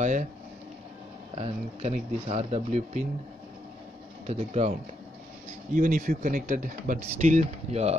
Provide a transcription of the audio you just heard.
Wire and connect this RW pin to the ground. Even if you connected, but still your